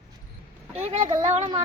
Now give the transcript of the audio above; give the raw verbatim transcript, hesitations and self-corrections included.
એ પેલા ગલ્લાવાળા.